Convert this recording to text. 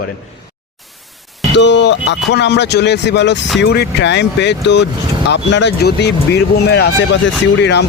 পারেন। তো এখন আমরা চলে এসেছি ভালো সিউড়ি ট্রায়াম্পে। তো আপনারা যদি বীরভূমের আশেপাশে সিউড়ি।